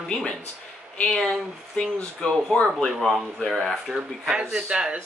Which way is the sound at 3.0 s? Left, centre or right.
Centre.